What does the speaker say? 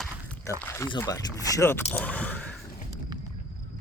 Dobra, i zobaczmy w środku.